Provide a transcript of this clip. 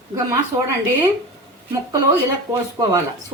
ఇగమ్మా చూడండి, ముక్కలు ఇలా కోసుకోవాలి.